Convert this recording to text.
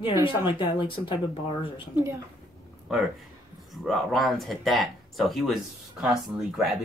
Yeah, or something like that, like some type of bars or something. Yeah. Whatever. Rollins hit that, so he was constantly grabbing.